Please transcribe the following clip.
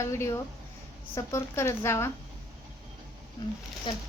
Video support करत जावा. चल.